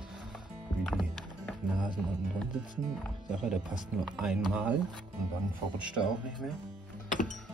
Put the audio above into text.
Wie die Nasen unten drin sitzen. Ich sage, der passt nur einmal und dann verrutscht er auch nicht mehr.